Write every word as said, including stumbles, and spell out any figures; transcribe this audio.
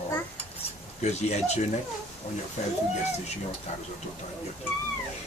A közjegyzőnek, hogy a felfüggesztési határozatot adja ki.